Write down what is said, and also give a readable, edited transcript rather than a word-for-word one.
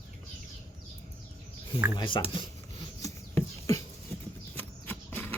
มือไม้สั่น